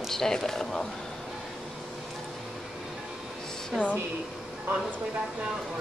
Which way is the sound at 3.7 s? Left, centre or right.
Centre.